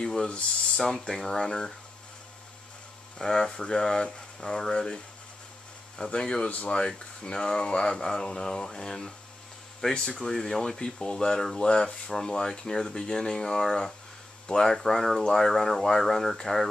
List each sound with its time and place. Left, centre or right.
0.0 s speech: centre
3.2 s speech: centre
6.0 s speech: left